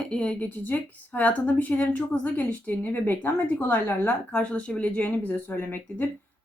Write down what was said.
Geçecek. Hayatında bir şeylerin çok hızlı geliştiğini ve beklenmedik olaylarla karşılaşabileceğini bize söylemektedir.